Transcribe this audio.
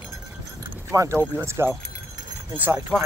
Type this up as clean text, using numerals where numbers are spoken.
Come on, Dobie, let's go. Inside, come on.